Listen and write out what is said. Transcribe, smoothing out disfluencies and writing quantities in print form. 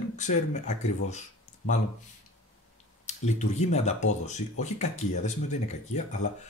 Ξέρουμε ακριβώς, μάλλον λειτουργεί με ανταπόδοση, όχι κακία, δεν σημαίνει ότι είναι κακία, αλλά